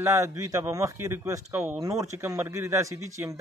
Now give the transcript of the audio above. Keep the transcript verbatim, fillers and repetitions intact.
دوی ته به مخکې request کوو. نور چې کوم ملګري داسې دي چې.